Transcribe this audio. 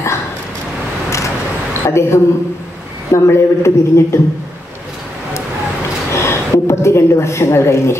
അദ്ദേഹം നമ്മളെ വിട്ടു പിരിഞ്ഞിട്ടും 32 വർഷങ്ങൾ കഴിഞ്ഞിരിക്കുന്നു.